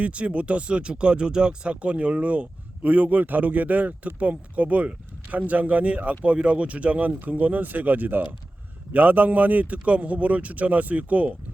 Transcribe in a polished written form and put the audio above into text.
도이치모터스 주가 조작 사건 연루 의혹을 다루게 될 특검법을 한 장관이 악법이라고 주장한 근거는 세 가지다. 야당만이 특검 후보를 추천할 수 있고,